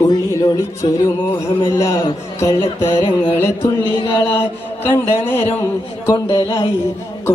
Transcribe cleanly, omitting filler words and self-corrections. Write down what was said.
ഉള്ളിലൊളിച്ചൊരു മോഹമല്ല കള്ളത്തരങ്ങളെ തുള്ളികളായി കണ്ട നേരം കൊണ്ടലായി.